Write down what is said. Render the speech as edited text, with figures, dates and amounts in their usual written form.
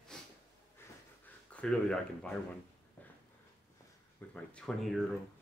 Clearly I can buy one with my 20 euro.